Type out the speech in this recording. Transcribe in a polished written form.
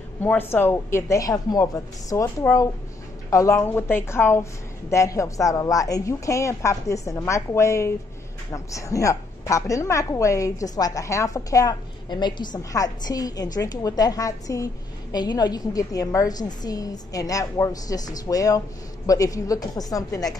More so if they have more of a sore throat along with their cough, that helps out a lot. And you can pop this in the microwave. And I'm telling you, pop it in the microwave, just like a half a cap, and make you some hot tea and drink it with that hot tea. And you know, you can get the Emergen-Cs, and that works just as well. But if you're looking for something that